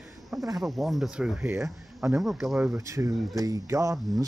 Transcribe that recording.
I'm going to have a wander through here and then we'll go over to the gardens.